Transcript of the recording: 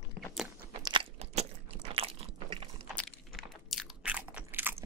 (no speech)